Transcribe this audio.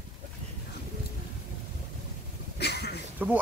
Coba.